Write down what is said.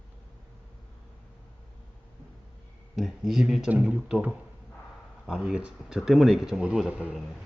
네, 21.6도. 아, 이게 저 때문에 이렇게 좀 어두워졌다 그러네요.